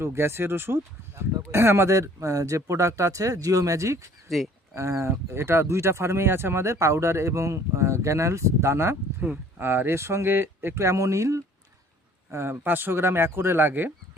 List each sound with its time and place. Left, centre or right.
0.0 s speech: right